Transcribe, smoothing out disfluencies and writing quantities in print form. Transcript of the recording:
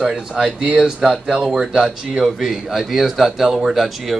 It's ideas.delaware.gov, ideas.delaware.gov.